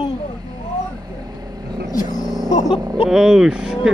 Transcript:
Oh shit.